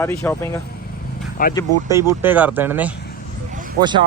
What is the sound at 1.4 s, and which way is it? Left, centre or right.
Speech, left.